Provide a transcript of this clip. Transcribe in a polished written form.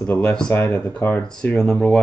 To the left side of the card, serial number